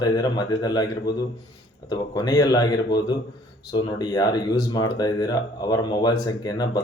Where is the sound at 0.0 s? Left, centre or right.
Centre.